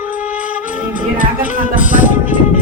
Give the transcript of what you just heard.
ઘેર આગળ.